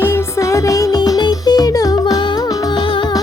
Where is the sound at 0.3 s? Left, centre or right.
Left.